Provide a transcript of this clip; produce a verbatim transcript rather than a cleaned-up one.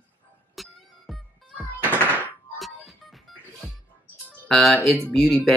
Uh, it's Beauty